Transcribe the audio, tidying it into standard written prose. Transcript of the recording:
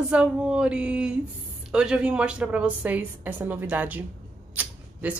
Meus amores, hoje eu vim mostrar pra vocês essa novidade desse